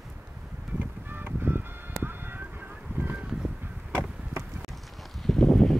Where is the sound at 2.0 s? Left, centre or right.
Right.